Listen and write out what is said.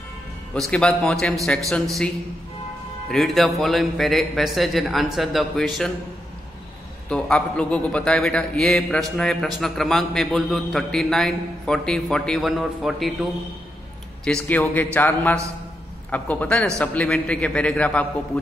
उसके बाद पहुंचे हम section C, read the following passage and answer the question. तो आप लोगों को पता है बेटा, ये प्रश्न है, प्रश्न क्रमांक में बोल दो 39, 40, 41 और 42, जिसके हो गए 4 मार्क्स। आपको पता है ना, सप्लीमेंट्री के पैराग्राफ आपको पूछ।